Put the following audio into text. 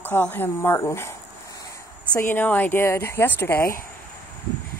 Call him Martin. So you know I did yesterday.